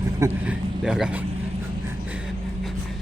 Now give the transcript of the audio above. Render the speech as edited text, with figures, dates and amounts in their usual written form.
เดี๋ยวครับ